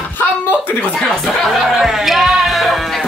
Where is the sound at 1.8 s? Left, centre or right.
Centre.